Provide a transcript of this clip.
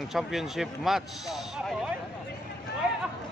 Championship match.